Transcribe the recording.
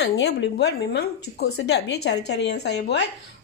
Ya, boleh buat, memang cukup sedap ya cara-cara yang saya buat.